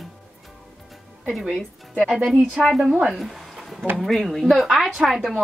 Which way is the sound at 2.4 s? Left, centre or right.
Right.